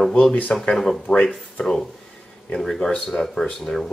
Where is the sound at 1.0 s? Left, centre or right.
Centre.